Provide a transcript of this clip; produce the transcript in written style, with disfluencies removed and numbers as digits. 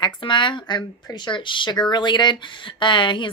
eczema. I'm pretty sure it's sugar related. He's